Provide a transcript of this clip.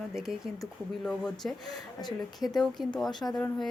দেখেই কিন্তু খুবই লোভ হচ্ছে। আসলে খেতেও কিন্তু অসাধারণ হয়ে।